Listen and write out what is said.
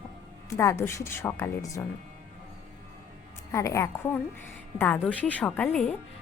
দ্বাদশীর সকালের জন্য। আর এখন দ্বাদশী সকালে।